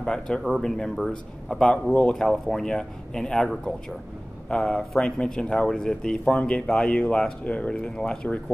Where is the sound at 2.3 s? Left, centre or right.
Centre.